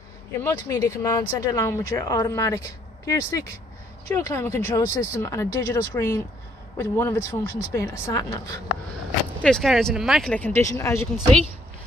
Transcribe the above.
Your multimedia command center along with your automatic gear stick, dual climate control system and a digital screen with one of its functions being a sat nav. This car is in immaculate condition, as you can see.